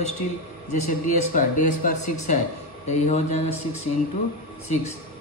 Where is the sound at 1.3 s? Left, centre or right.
Left.